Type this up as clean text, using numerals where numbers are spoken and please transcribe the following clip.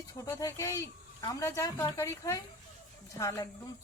ছোট থেকেই আমরা যা তরকারি খাই ঝাল একদম।